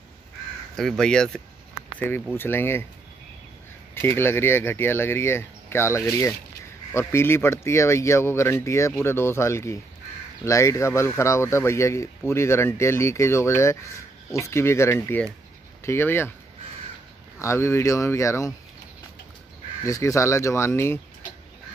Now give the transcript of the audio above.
अभी भैया से भी पूछ लेंगे ठीक लग रही है, घटिया लग रही है, क्या लग रही है। और पीली पड़ती है भैया को गारंटी है पूरे 2 साल की। लाइट का बल्ब ख़राब होता है भैया की पूरी गारंटी है, लीकेज हो जाए उसकी भी गारंटी है। ठीक है भैया, आपकी वीडियो में भी कह रहा हूँ, जिसकी साला जवानी।